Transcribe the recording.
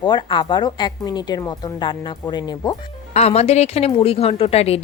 পর আবারও 1 মিনিটের মতন রান্না করে নেব। আমাদের এখানে মুড়ি ঘন্টটা রেডি।